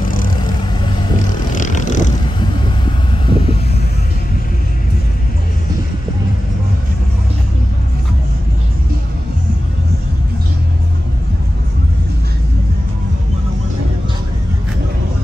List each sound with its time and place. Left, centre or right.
1.5 s vehicle: left